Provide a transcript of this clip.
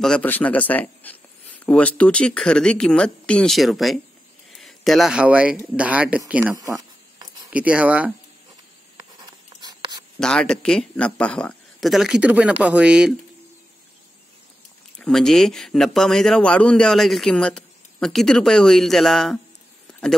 बघा प्रश्न कसा आहे, वस्तूची खरेदी किंमत 300 रुपये, त्याला हवाय 10% नफा. किती हवा? 10% नफा हवा. तर त्याला किती रुपये नफा होईल? म्हणजे नफा म्हणजे त्याला वाढवून द्यावं लागेल किंमत. मग किती रुपये होईल त्याला? आणि त्या